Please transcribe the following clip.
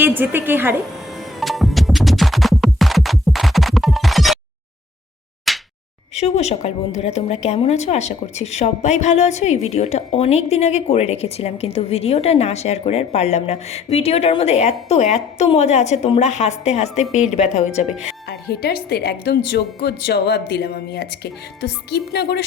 কে জেতে কে হারে। শুভ সকাল বন্ধুরা, তোমরা কেমন আছো? আশা করছি সবাই ভালো আছো। এই ভিডিওটা অনেক দিন আগে করে রেখেছিলাম, কিন্তু ভিডিওটা না শেয়ার করে আর পারলাম না। ভিডিওটার মধ্যে এত এত মজা আছে, তোমরা হাসতে হাসতে পেট ব্যথা হয়ে যাবে। আর হেটার্সদের একদম যোগ্য জবাব দিলাম আমি আজকে, তো স্কিপ না করে।